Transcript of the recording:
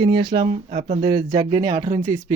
নিয়ে আসলাম আপনাদের জ্যাকডেনি 18 ইঞ্চি।